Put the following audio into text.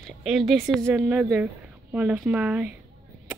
And this is another one of my.